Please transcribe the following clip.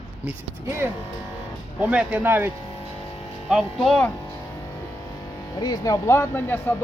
Місяців. І помити навіть авто, різне обладнання садове.